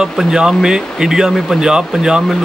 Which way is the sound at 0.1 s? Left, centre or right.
Centre.